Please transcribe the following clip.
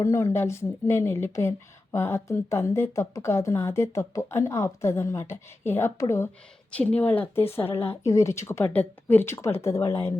ఉండాల్సింది, నేను వెళ్ళిపోయాను, అతను తందే తప్పు కాదు నాదే తప్పు అని ఆపుతుంది అనమాట. అప్పుడు చిన్ని వాళ్ళ అత్తయ్య సరళ విరుచుకుపడుతుంది వాళ్ళ ఆయన.